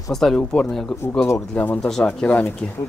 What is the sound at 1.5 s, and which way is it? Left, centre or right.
Speech, left.